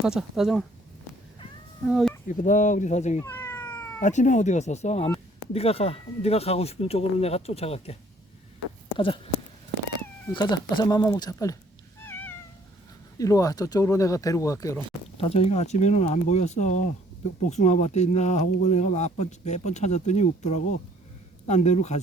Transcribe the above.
가자, 다정아. 아, 이쁘다, 우리 다정이. 아침에 어디 갔었어? 네가 가. 네가 가고 싶은 쪽으로 내가 쫓아갈게. 가자. 응, 가자. 가자, 맘마 먹자, 빨리. 이리 와. 저쪽으로 내가 데리고 갈게, 그럼. 다정이가 아침에는 안 보였어. 복숭아 밭에 있나 하고 내가 몇 번 찾았더니 없더라고. 딴 데로 가.